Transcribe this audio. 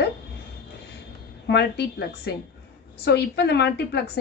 Multiplexing. So இப்போ இந்த multiplexing.